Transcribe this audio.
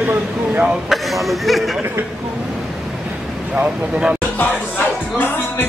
Y'all fucking my look good. Y'all fucking my.